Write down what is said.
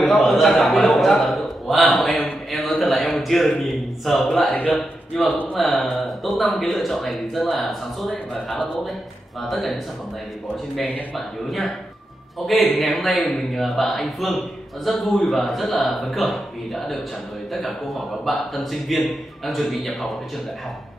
Mở ra 180 độ đó. Wow, em nói thật là em còn chưa được nhìn sờ cái lại này cơ. Nhưng mà cũng là top 5 cái lựa chọn này thì rất là sáng suốt đấy và khá là tốt đấy. Và tất cả những sản phẩm này thì có trên Beng nhé, các bạn nhớ nhá. Ok, thì ngày hôm nay mình và anh Phương rất vui và rất là phấn khởi vì đã được trả lời tất cả câu hỏi của các bạn tân sinh viên đang chuẩn bị nhập học ở các trường đại học.